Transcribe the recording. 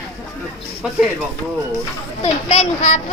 พระเจตบอกโอ้ ตื่นเต้นครับ